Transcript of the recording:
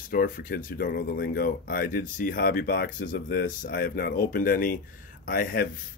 Store for kids who don't know the lingo. I did see hobby boxes of this. I have not opened any. I have.